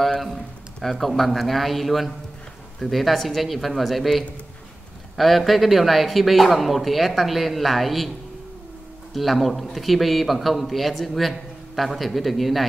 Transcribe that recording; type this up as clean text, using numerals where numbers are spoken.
Cộng bằng thằng AI luôn. Thực tế ta sinh dãy nhị phân vào dãy B. Cái điều này khi BI bằng 1 thì S tăng lên là Y là 1, khi BI bằng 0 thì S giữ nguyên. Ta có thể viết được như thế này.